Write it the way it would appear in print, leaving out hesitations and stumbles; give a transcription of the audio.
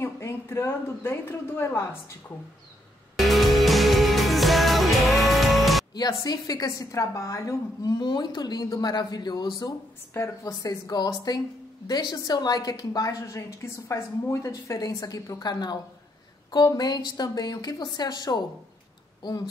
Entrando dentro do elástico. E assim fica esse trabalho muito lindo, maravilhoso. Espero que vocês gostem. Deixe o seu like aqui embaixo, gente, que isso faz muita diferença aqui pro canal. Comente também o que você achou. Um